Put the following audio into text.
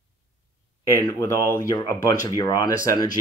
And with all your a bunch of Uranus energy.